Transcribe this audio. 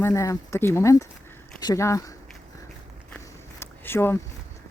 Мене такий момент, що.